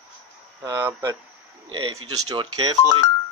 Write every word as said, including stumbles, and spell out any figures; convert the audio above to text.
Uh, but yeah, if you just do it carefully.